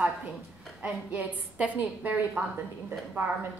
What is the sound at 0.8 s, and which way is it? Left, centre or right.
A woman's voice, centre.